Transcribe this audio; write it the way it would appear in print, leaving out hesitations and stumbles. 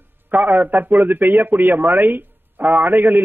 தற்பொழுது பெய்யக்கூடிய மழை அணைகளில்.